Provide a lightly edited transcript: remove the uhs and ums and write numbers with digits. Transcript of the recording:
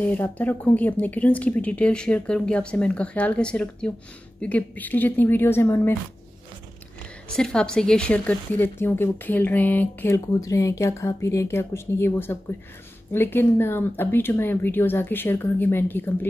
राब्ता रखूँगी, अपने किटन्स की भी डिटेल शेयर करूँगी आपसे, मैं उनका ख्याल कैसे रखती हूँ, क्योंकि पिछली जितनी वीडियोज़ हैं मैं उनमें सिर्फ आपसे ये शेयर करती रहती हूँ कि वो खेल रहे हैं, खेल कूद रहे हैं, क्या खा पी रहे हैं, क्या कुछ नहीं, ये वो सब कुछ। लेकिन अभी जो मैं वीडियोज़ आके शेयर करूँगी मैं इनकी कंप्लीट।